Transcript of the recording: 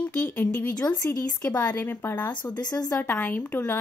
की individual series के बारे में पढ़ा। So this is the time to learn.